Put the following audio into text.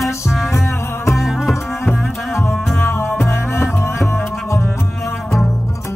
أشياؤهم لا طعم لها.